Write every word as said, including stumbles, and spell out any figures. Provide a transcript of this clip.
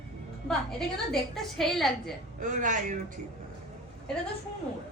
বাহ, এটা কিন্তু দেখতে সেই লাগছে। ও রায়েরও ঠিক। এটা তো শুনুন।